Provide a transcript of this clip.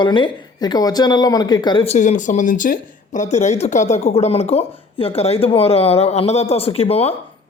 ఇక వచ్చే నెలలో మనకి ఖరీఫ్ సీజన్కి సంబంధించి ప్రతి రైతు ఖాతాకు కూడా మనకు ఈ యొక్క రైతు అన్నదాత సుఖీభవ.